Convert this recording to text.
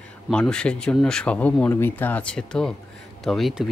মানুষের জন্য সহমর্মিতা আছে তো, তবেই তুমি।